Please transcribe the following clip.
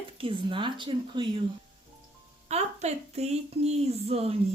З начинкою. Апетитній зовні.